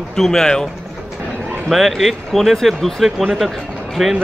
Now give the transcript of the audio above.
2 में आया हूँ। मैं एक कोने से दूसरे कोने तक ट्रेन।